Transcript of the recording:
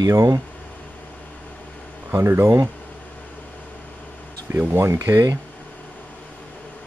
Ohm, 100 ohm. This will be a 1K.